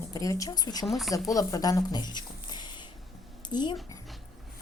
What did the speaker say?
Період часу чомусь забула про дану книжечку. І